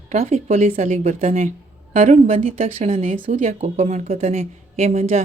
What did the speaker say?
Traffic police ಅಲ್ಲಿಗೆ ಬರ್ತಾನೆ. ಅರುಣ್ ಬಂದಿದ್ದ ತಕ್ಷಣವೇ ಸೂರ್ಯ ಕೋಪ ಮಾಡ್ಕೋತಾನೆ. ಏ ಮಂಜ,